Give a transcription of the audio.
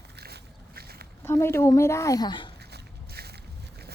ถ้าไม่ดูไม่ได้ค่ะ